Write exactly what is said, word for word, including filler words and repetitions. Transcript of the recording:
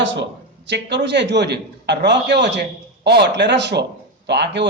હ્રસ્વ. Check કરવું છે, જોજે, આ ર કેવો છે? અ એટલે હ્રસ્વ. તો આ કેવો?